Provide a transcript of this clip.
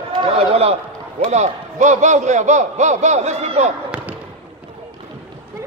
Voilà, voilà, voilà. Va, va, Andrea, va, va, va, laisse-le pas.